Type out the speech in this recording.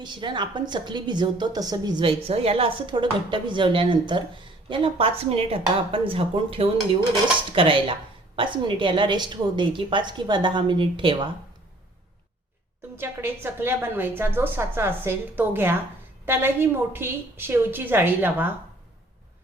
मिश्रण आपण चकली भिजवतो तसं भिजवायचं. याला असं थोडं घट्ट भिजवल्यानंतर याला 5 मिनिट आता आपण झाकून ठेवून देऊ रेस्ट करायला. 5 मिनिट याला रेस्ट होऊ द्यायची, 5 किंवा 10 मिनिट ठेवा. तुमच्याकडे चकल्या बनवायचा जो साचा असेल तो घ्या, त्यालाही मोठी शेवची जाळी लावा.